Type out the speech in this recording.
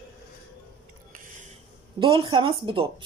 دول 5 بيضات.